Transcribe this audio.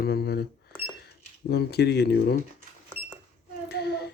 Galiba. Buradan bir geri geliyorum.